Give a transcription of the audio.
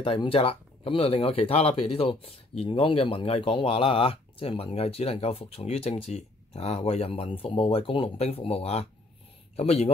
第五隻啦。咁啊，另外其他啦，譬如呢度延安嘅文藝講話啦嚇，即係文藝只能夠服從於政治啊，為人民服務，為工農兵服務啊。咁啊，延安。